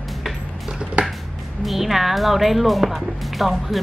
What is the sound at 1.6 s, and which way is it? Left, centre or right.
Speech, centre.